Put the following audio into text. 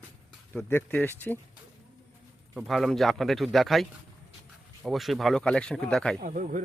তো দেখতে এসেছি, তো ভাবলাম যে আপনাদের একটু দেখাই, অবশ্যই ভালো কালেকশন একটু দেখাই।